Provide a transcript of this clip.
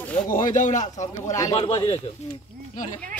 ओगो होय दौ ना सबके बोला ले। बार बाज रहे।